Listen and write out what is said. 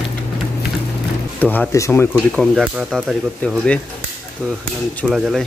তো হাতে সময় খুবই কম, যা করা তাড়াতাড়ি করতে হবে। তো এখানে আমি চুলা জ্বালাই।